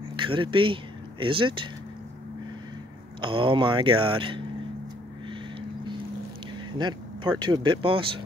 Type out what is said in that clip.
Could it be? Is it? Oh my God. Isn't that part 2 of BitBoss?